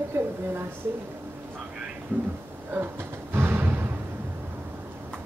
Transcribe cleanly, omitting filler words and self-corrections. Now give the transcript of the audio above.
It could have been, I see. Oh.